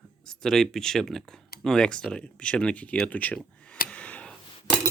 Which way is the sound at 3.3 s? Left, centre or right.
Centre.